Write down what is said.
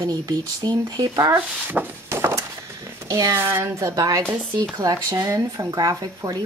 Any beach themed paper. And the By the Sea collection from Graphic 40.